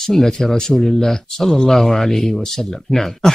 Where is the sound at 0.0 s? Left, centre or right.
Centre.